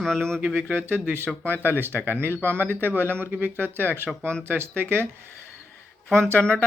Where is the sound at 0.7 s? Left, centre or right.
Right.